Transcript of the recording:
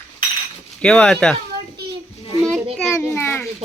કેવા હતા? મટના.